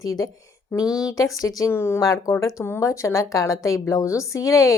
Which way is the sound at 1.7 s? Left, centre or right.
Left.